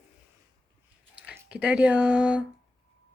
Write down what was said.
기다려.